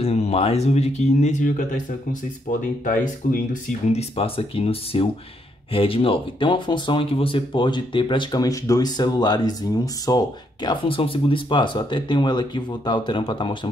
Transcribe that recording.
Mais um vídeo aqui. Nesse vídeo que eu estou ensinando como vocês podem estar excluindo o segundo espaço aqui no seu Redmi 9. Tem uma função em que você pode ter praticamente dois celulares em um só, que é a função segundo espaço. Eu até tenho ela aqui, vou estar alterando para estar mostrando.